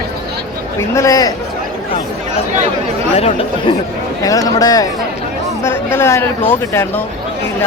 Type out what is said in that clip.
അപ്പോൾ ഇന്നലെ എല്ലാവരും ഉണ്ട്. ഞങ്ങൾ നമ്മുടെ ഇന്നലെ ഞാനൊരു ബ്ലോഗ് ഇട്ടായിരുന്നു. ഈ.